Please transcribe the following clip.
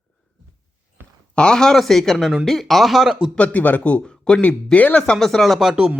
ఆహార సేకరణ నుండి ఆహార ఉత్పత్తి వరకు కొన్ని వేల సంవత్సరాల పాటు.